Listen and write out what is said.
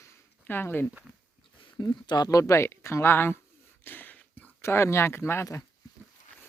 ย่างเล่น จอดรถไว้ข้างล่าง พากันย่างขึ้นมาจ้ะ